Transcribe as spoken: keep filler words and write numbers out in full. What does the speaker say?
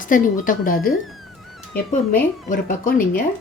தண்ணி ஊற்றக்கூடாது. எப்போவுமே ஒரு பக்கம் நீங்கள்.